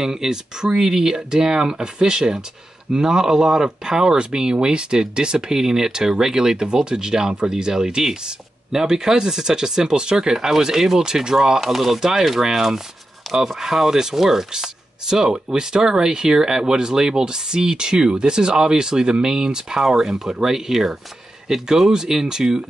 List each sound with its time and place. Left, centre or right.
0.0 s speech: centre